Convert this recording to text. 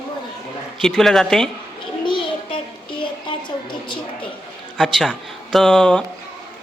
कितवीला जाते? मी इयत्ता चौथीत शिकते. अच्छा, तर.